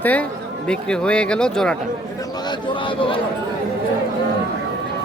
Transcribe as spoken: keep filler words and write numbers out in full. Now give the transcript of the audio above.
বিক্রি হয়ে গেল জোড়াটা।